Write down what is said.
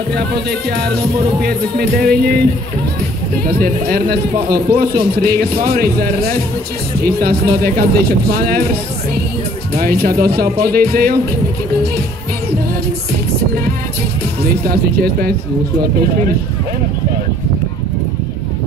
Otrajā pozīcijā ar numuru 59. Un tas ir Ernests Posums, Rīgas favorīts RS. Izstāsts notiek apdzīšanas manevrs. Vai viņš atdos savu pozīciju? Un izstāsts viņš iespējams uzsot uz finišu.